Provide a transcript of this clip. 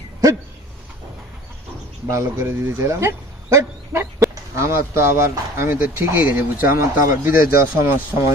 হেট। ভালো করে দিতে চাইলাম। হেট। আমার তো আবার, আমি তো ঠিকই গেছে বুঝছো, আমার তো আবার বিদেশ যাওয়ার সময়।